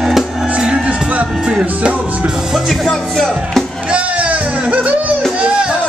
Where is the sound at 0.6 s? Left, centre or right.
Right.